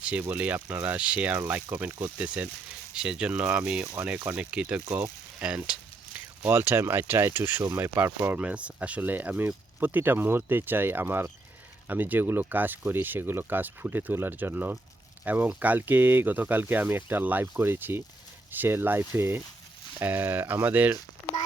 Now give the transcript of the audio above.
বলেই আপনারা share, like, comment করতেছেন, সেজন্য আমি অনেক অনেক কৃতজ্ঞ। And all time I try to show my performance. আসলে আমি প্রতিটা মুহূর্তেই চাই আমি যেগুলো কাজ করি সেগুলো কাজ ফুটে তোলার জন্য। এবং গতকালকে আমি একটা লাইভ করেছি, সে লাইভে আমাদের।